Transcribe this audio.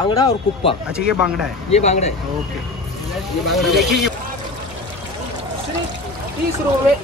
बांगड़ा और कुप्पा। अच्छा, ये बांगड़ा है। ये बांगड़ा है। ओके। ये बांगड़ा देखिए, सिर्फ 30 रुपए में।